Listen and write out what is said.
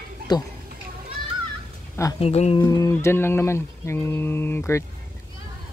Ito. Hanggang dyan lang naman yung court.